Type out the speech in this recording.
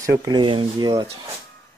Все клеем делать.